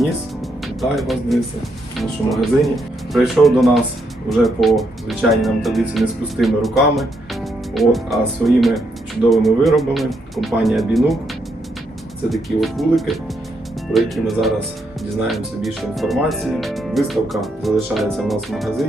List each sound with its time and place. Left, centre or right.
0.8 s speech: centre
12.3 s speech: centre